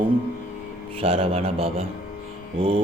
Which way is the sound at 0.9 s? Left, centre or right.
Right.